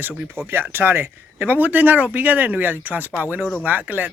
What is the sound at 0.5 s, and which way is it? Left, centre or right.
Speech, right.